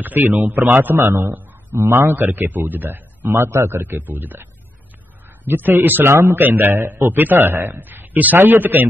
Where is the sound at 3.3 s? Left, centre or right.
Right.